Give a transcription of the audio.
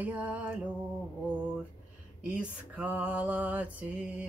Любовь искала тебя.